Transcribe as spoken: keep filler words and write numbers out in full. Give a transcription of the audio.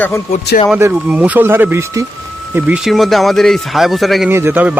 এখন পড়ছে আমাদের মুষলধারে বৃষ্টি। এই বৃষ্টির মধ্যে আমাদের এই হায়াবুসাটাকে নিয়ে যেতে হবে।